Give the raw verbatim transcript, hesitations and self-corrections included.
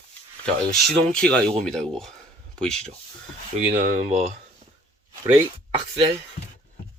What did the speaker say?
자, 이거 시동키가 요겁니다. 요거 보이시죠? 여기는 뭐 브레이크, 악셀.